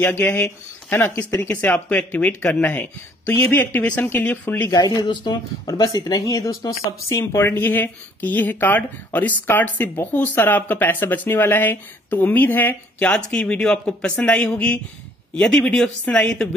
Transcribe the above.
गया है, है ना, किस तरीके से आपको एक्टिवेट करना है। तो ये भी एक्टिवेशन के लिए फुल्ली गाइड है दोस्तों। और बस इतना ही है दोस्तों। सबसे इंपॉर्टेंट ये है कि ये है कार्ड और इस कार्ड से बहुत सारा आपका पैसा बचने वाला है। तो उम्मीद है कि आज की वीडियो आपको पसंद आई होगी। यदि वीडियो पसंद आई तो।